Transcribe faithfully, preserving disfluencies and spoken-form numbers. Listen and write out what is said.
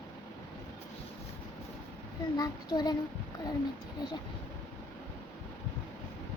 નાક જોડેનો colour match થયેલો છે.